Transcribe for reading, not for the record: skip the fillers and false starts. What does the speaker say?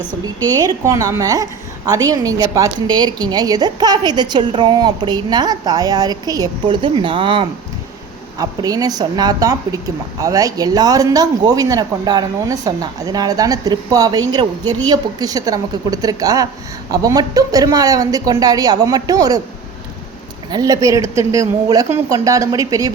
சொல்லிகிட்டே இருக்கோம் நாம், அதையும் நீங்கள் பார்த்துட்டே இருக்கீங்க. எதற்காக இதை சொல்கிறோம் அப்படின்னா, தாயாருக்கு எப்பொழுதும் நாம் அப்படின்னு சொன்னால் தான் பிடிக்குமா. அவள் எல்லாரும் தான் கோவிந்தனை கொண்டாடணும்னு சொன்னான். அதனால தானே திருப்பாவைங்கிற உயரிய பொக்கிஷத்தை நமக்கு கொடுத்துருக்கா. அவள் மட்டும் பெருமாளை வந்து கொண்டாடி, அவள் மட்டும் ஒரு நல்ல பேர் எடுத்துண்டு மூ உலகமும் கொண்டாடும்படி பெரிய.